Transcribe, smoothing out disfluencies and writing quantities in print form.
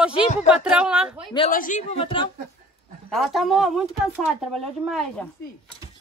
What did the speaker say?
Elogio pro patrão lá. Me elogio pro patrão. Ela tá muito cansada, trabalhou demais já.